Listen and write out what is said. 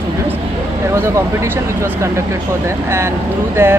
Students. There was a competition which was conducted for them, and through their